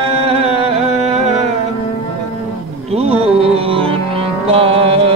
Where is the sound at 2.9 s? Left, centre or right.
Right.